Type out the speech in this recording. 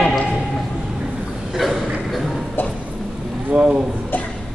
Wow.